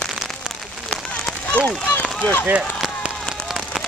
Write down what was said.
Ooh, good hit.